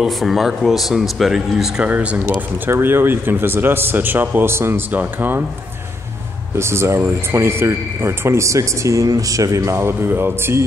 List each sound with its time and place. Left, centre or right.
0.0 s speech: centre
1.9 s speech: centre
2.7 s a man's voice: right
6.5 s a man's voice: right